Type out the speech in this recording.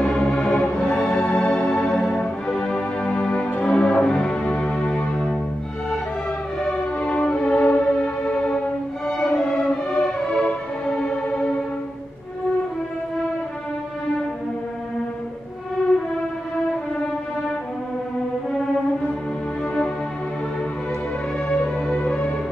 (no speech)